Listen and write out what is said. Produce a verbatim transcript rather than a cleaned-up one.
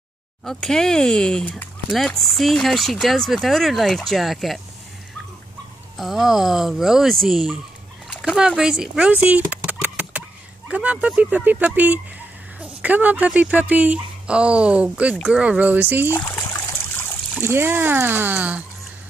Okay, let's see how she does without her life jacket. Oh, Rosie. Come on, Rosie. Rosie. Come on, puppy, puppy, puppy. Come on, puppy, puppy. Oh, good girl, Rosie. Yeah.